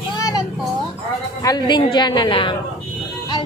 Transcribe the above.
Pangalan po? Alden dyan na lang.